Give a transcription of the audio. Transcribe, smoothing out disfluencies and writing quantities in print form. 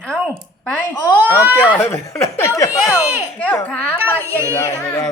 เอาไป โอ้ เอาแก้วอะไรไป แก้วขามาเอียง ไม่ได้ไม่ได้